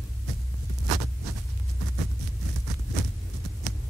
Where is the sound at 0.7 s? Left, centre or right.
Right.